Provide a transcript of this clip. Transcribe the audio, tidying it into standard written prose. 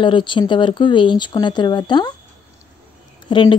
colour వచ్చేంత వరకు వేయించుకున్న తర్వాత 2